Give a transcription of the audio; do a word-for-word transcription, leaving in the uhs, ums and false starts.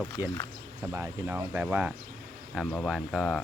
ตกเย็นสบายพี่น้องแต่ว่า เมื่อวานก็